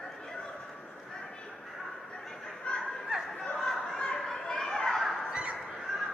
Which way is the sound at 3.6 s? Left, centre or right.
Centre.